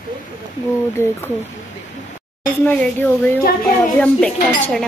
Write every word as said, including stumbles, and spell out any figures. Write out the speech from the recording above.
वो देखो। मैं रेडी हो गई हूँ और अभी हम ब्रेकफास्ट करने।